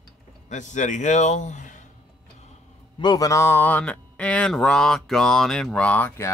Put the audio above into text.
This is Eddie Hill. Moving on and rock on and rock out.